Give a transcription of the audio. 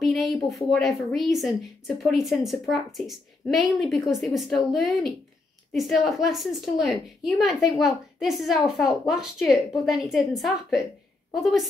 been able, for whatever reason, to put it into practice, mainly because they were still learning. They still had lessons to learn. You might think, well, this is how I felt last year, but then it didn't happen. Well, there was